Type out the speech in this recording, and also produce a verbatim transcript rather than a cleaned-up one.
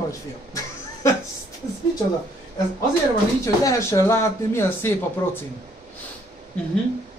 Vagy fiam. Ez, ez micsoda? Ez azért van így, hogy lehessen látni, milyen szép a procim. Uh-huh.